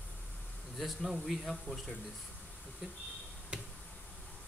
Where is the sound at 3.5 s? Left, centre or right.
Centre.